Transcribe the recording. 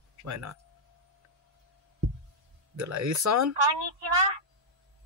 Why not? The light is on. こんにちは。